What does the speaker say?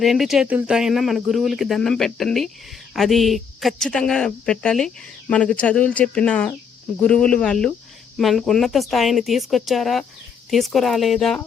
రెండు చేతులతో అయినా మన గురువులకి దండం పెట్టండి. అది ఖచ్చితంగా పెట్టాలి. మనకు చదువులు చెప్పిన గురువులు వాళ్ళు మనకు ఉన్నత స్థాయిని తీసుకొచ్చారా తీసుకురాలేదా.